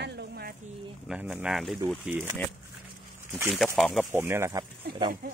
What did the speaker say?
ลงมาที นะนานๆได้ดูทีเนี่ย จริงๆเจ้าของกับผมเนี่ยแหละครับไม่ต้อง